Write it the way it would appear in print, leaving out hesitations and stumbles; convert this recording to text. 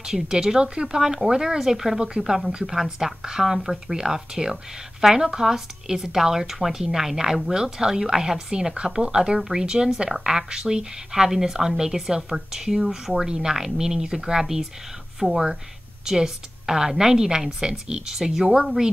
To digital coupon, or there is a printable coupon from coupons.com for 3 off 2. Final cost is $1.29. Now I will tell you, I have seen a couple other regions that are actually having this on mega sale for $2.49, meaning you could grab these for just 99 cents each. So your